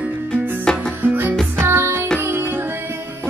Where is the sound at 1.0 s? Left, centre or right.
Right.